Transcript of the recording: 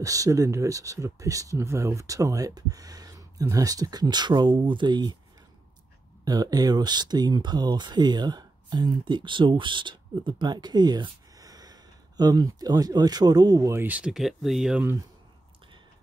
cylinder, it's a sort of piston valve type, and has to control the air or steam path here and the exhaust at the back here. I tried always to get the